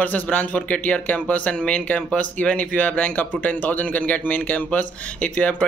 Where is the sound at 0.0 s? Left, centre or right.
Left.